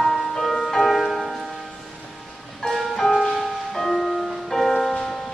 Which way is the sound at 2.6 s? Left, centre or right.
Centre.